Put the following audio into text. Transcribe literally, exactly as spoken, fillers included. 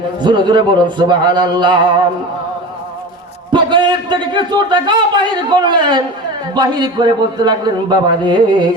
জোরে জোরে বলুন সুবহানাল্লাহ। পকেট থেকে কিছু টাকা বাহির করলেন, বাহির করে বলতে লাগলেন, বাবা রে।